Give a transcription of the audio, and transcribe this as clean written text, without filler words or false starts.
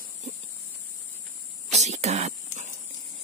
Sikat.